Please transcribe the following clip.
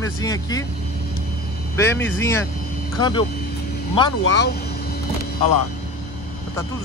BMzinha aqui. BMzinha, câmbio manual. Olha lá. Tá tudo.